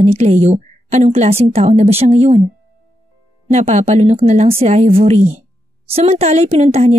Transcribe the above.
Ni Cleo, anong klaseng tao na ba siya ngayon? Napapalunok na lang si Ivory. Samantala'y pinuntahan niya.